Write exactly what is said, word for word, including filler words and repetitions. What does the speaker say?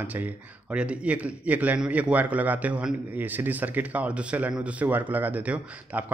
चाहिए। और यदि एक एक लाइन में एक वायर को लगाते हो ये सीरीज सर्किट का और दूसरे लाइन में दूसरे वायर को लगा देते हो तो आपका।